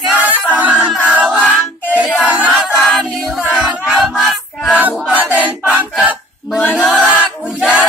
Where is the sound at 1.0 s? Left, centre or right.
Centre.